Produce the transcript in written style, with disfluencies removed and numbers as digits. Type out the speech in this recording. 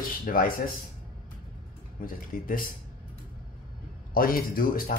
Devices. Let me just delete this. All you need to do is tap